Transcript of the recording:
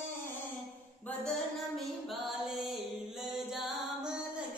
बदनामी वाले इल्जाम।